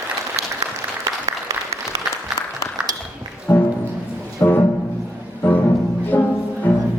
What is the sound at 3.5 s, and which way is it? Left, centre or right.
Music, left.